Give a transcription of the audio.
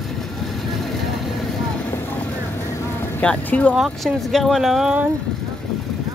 Got two auctions going on.